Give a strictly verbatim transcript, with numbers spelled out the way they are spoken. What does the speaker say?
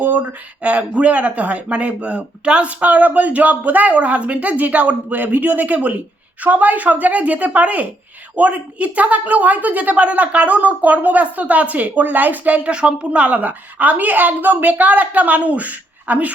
ওর ঘুরে বেড়াতে হয়, মানে ট্রান্সফারেবল জব বোধহয় ওর হাজব্যান্ডের, যেটা ওর ভিডিও দেখে বলি। সবাই সব জায়গায় যেতে পারে? ওর ইচ্ছা থাকলেও হয়তো যেতে পারে না, কারণ ওর কর্মব্যস্ততা আছে, ওর লাইফস্টাইলটা সম্পূর্ণ আলাদা। আমি একদম বেকার একটা মানুষ, আমি।